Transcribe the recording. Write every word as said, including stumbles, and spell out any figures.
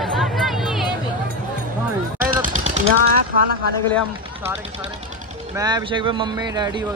तो यहाँ आया खाना खाने के लिए हम सारे के सारे, मैं, अभिषेक भाई, मम्मी, डैडी।